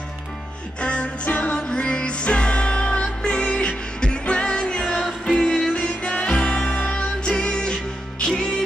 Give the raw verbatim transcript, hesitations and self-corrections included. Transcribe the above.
And don't resent me. And when you're feeling empty, keep.